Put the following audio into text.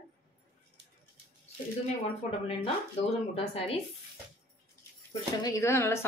So இதுவுமே 1499 தான். 1000 புட்டா சாரீஸ் பிடிச்சவங்க. இது வந்து நல்லா.